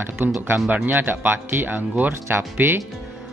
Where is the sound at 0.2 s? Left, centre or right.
Right.